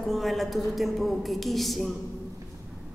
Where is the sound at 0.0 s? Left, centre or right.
Centre.